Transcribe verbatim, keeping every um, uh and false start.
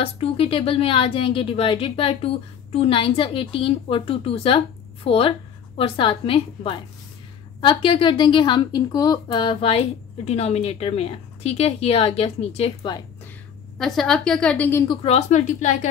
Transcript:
To के table में आ जाएंगे divided by two, two nine ज़ा एटीन और टू टू ज़ा फोर और साथ में वाई। अब क्या कर देंगे हम इनको, वाई डिनोमिनेटर में है, ठीक है, ये आ गया नीचे वाई। अच्छा, अब क्या कर देंगे, इनको क्रॉस मल्टीप्लाई कर।